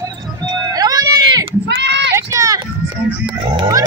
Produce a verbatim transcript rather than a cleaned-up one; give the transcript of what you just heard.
Pěkně.